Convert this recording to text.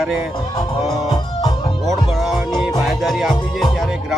ત્યારે રોડ બનાવવાની બાહેદારી આપી છે ત્યારે.